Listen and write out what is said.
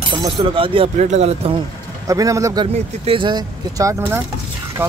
चम्मच तो लगा दिया, प्लेट लगा लेता हूँ। अभी ना मतलब गर्मी इतनी तेज़ है कि चाट में ना।